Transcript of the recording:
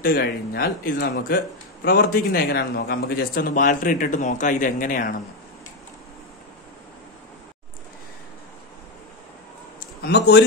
ഇട്ട് കഴിഞ്ഞാൽ ഇത് നമുക്ക് പ്രവർത്തിക്കുന്നത് എങ്ങനെയാണെന്ന് നോക്കാം. നമുക്ക് ജസ്റ്റ് ഒന്ന് ബാറ്ററി ഇട്ടിട്ട് നോക്കാം ഇത് എങ്ങനെയാണെന്ന്. നമുക്കൊരു